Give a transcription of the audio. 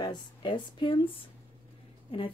as S-pins, and I